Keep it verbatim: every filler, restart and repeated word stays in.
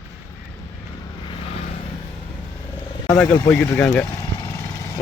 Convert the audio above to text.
மாதாக்கள் போய்கிட்டு இருக்காங்க.